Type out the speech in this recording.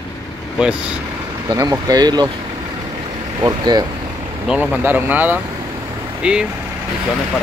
Pues tenemos que irlos porque no nos mandaron nada y bendiciones para.